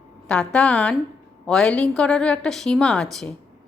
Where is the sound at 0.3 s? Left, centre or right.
Centre.